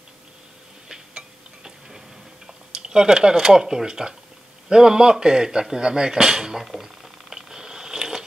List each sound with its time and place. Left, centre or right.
1.9 s tick-tock: centre
2.8 s speech: centre
6.6 s a sound: centre